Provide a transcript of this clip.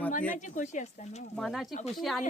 मनाची खुशी असता न्हू. मनाची खुशी आणि.